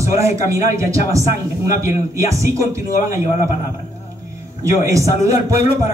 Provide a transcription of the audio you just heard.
Horas de caminar ya echaba sangre en una pierna, y así continuaban a llevar la palabra. Yo saludé al pueblo para